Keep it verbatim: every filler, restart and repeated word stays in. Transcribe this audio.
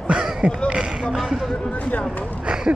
Allora dica Marco che non andiamo?